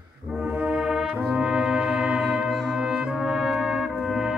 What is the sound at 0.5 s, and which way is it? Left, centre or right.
Brass instrument, centre.